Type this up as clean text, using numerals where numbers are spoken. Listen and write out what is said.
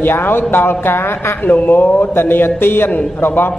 យោជន៍ដល់ការអនុមោទនាទានរបស់។